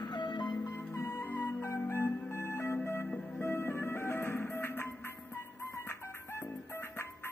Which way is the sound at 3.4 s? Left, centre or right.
Left.